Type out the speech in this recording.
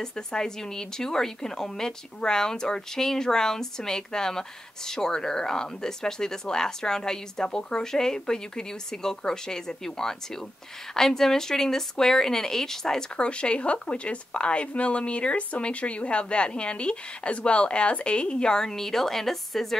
The size you need to, or you can omit rounds or change rounds to make them shorter. Especially this last round I used double crochet, but you could use single crochets if you want to. I'm demonstrating this square in an H size crochet hook, which is 5 millimeters, so make sure you have that handy, as well as a yarn needle and a scissor.